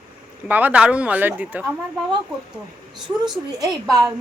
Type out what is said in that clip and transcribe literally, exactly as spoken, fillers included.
বাবা দারুণ মলাট দিত। আমার বাবাও করতো শুরু শুরু এই বা।